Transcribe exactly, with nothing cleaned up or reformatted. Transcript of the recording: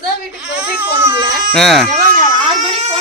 வீட்டுக்கு போய் போகணும்ல. ஆ. எவ்வளவு நேரம்? ஆறு மணிக்கு.